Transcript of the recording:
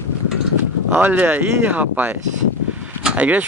Olha aí, rapaz. A igreja.